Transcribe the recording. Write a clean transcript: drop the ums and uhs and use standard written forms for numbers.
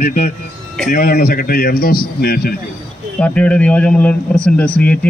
വേണ്ടിയിട്ട് നിയോജകമണ്ഡലം സെക്രട്ടറി എൽദോസ് ക്ഷണിച്ചു. പാർട്ടിയുടെ നിയോജകമണ്ഡലം പ്രസിഡന്റ് ശ്രീ AT.